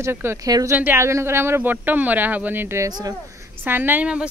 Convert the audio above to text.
ଖେଳୁଛନ୍ତି। ଆଉ ଜଣଙ୍କର ଆମର ବଟମ୍ ମରା ହବନି ଡ୍ରେସ୍ର। ସାନାଇମା।